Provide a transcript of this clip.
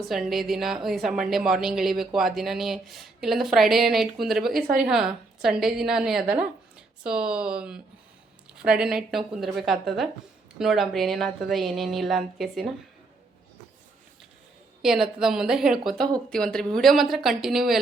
Sunday ದಿನ, Monday morning ಇಳಿಬೇಕು ಆ ದಿನನೇ, ಇಲ್ಲಾಂದ್ರೆ ಫ್ರೈಡೇ ನೈಟ್ ಕುಂದಿರ್ಬೇಕು. ಸಾರಿ, ಹಾಂ, ಸಂಡೇ ದಿನನೇ ಅದಲ್ಲ. So Friday night ನಾವು ಕುಂದಿರ್ಬೇಕಾಗ್ತದ. ನೋಡಂಬ್ರಿ ಏನೇನು ಆಗ್ತದ, ಏನೇನಿಲ್ಲ ಅಂತ ಕೇಸಿನ. ಏನಾಗ್ತದ ಮುಂದೆ ಹೇಳ್ಕೊತಾ ಹೋಗ್ತೀವಂತ್ರಿ. ವಿಡಿಯೋ ಮಾತ್ರ ಕಂಟಿನ್ಯೂ.